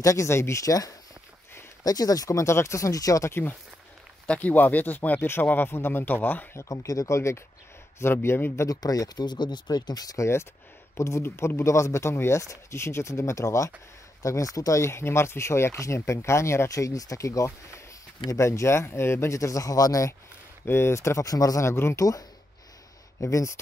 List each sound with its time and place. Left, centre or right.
0.0 s speech: left
0.3 s speech: left
0.7 s speech: left
1.8 s speech: left
3.3 s speech: left
4.3 s speech: left
6.7 s speech: left
8.6 s speech: left
10.2 s speech: left
14.8 s speech: left
20.6 s speech: left
21.2 s speech: left
21.6 s speech: left
23.2 s speech: left